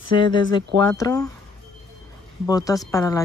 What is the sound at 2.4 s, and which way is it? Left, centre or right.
Speech, centre.